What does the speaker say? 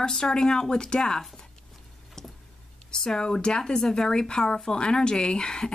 Are starting out with death. So death is a very powerful energy.